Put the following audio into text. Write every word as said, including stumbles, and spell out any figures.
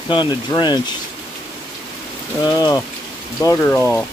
Kind of drenched. Oh, bugger all.